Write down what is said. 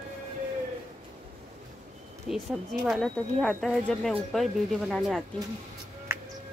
ये सब्जी वाला तभी आता है जब मैं ऊपर वीडियो बनाने आती हूँ।